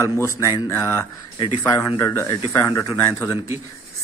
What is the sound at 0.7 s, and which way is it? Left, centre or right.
A man's voice, left.